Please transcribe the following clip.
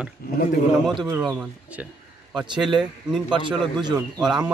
মতিবুর রহমান। আচ্ছা। ওর ছেলে নিন পাচ্ছে হলো দুজন, ওর আম্মা।